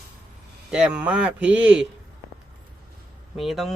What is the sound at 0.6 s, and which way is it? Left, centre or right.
Speech, centre.